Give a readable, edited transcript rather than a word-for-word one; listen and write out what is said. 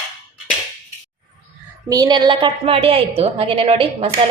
ಮೀನೆಲ್ಲ ಕಟ್ ಮಾಡಿ ಆಯಿತು. ಹಾಗೆಯೇ ನೋಡಿ ಮಸಾಲೆ.